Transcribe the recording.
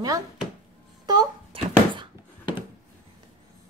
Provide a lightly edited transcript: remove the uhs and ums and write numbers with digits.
또 잡아서.